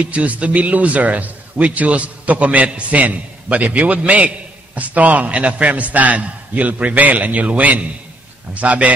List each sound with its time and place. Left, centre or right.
0.0 s a man's voice: right